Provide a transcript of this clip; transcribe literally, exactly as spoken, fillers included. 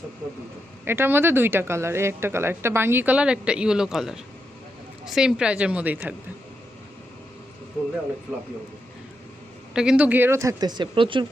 এটার মধ্যে দুইটা কালার, এই একটা কালার, একটা বাঙ্গি কালার, একটা yellow colour, same প্রাইজের মধ্যেই থাকবে। পরলে অনেক ফ্লাফি হবে। এটা কিন্তু ঘেরও থাকতেছে প্রচুর।